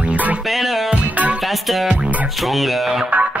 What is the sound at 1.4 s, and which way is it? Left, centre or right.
Music, centre.